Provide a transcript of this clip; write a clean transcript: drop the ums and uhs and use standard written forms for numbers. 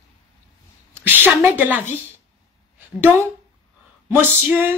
Jamais de la vie. Donc, monsieur.